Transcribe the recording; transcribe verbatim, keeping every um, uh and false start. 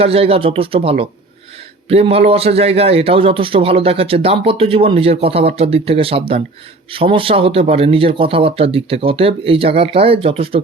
জায়গা যথেষ্ট ভালো। প্রেম ভালোবাসার জায়গা এটাও যথেষ্ট ভালো দেখাচ্ছে। দাম্পত্য জীবন নিজের কথাবার্তার দিক থেকে সাবধান, সমস্যা হতে পারে নিজের কথাবার্তার দিক থেকে, অতএব এই জায়গাটায় যথেষ্ট।